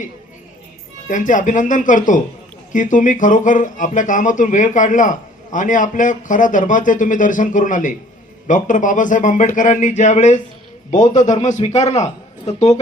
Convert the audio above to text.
त्यांचे अभिनंदन करतो की तुम्ही खरोखर आपल्या कामातून वेळ काढला आणि आपल्या खऱ्या धर्माचे तुम्ही दर्शन करून आले. डॉक्टर बाबासाहेब आंबेडकरांनी ज्यावेळेस बौद्ध धर्म स्वीकारला तर तो.